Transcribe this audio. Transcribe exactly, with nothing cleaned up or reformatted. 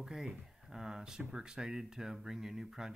Okay, uh, super excited to bring you a new project.